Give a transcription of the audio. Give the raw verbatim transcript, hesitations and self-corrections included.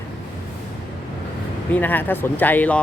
นี่นะฮะ ถ้าสนใจลอง